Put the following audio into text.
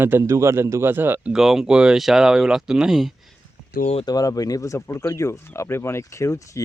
ધંધુકાર ધંધુકાર છે, ગામ કોઈ સારા આવે એવું લાગતું નહીં. તો તમારા ભાઈને પણ સપોર્ટ કરજો. આપણે પણ એક ખેડૂત છીએ.